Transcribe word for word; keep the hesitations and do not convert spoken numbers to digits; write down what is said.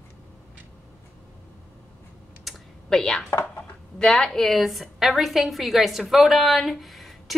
But yeah, that is everything for you guys to vote on.